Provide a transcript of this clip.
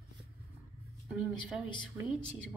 Mimi's very sweet. She's